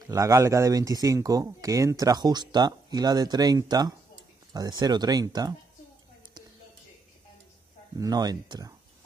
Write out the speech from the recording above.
La galga de 25 que entra justa y la de 30, la de 0,30, no entra.